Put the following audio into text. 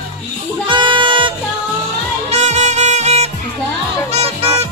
Isa, isa. Isa.